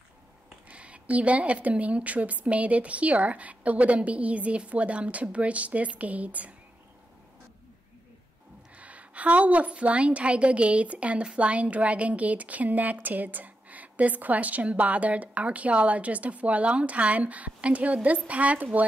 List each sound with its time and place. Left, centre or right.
0.7 s speech: right
8.7 s a woman's voice: right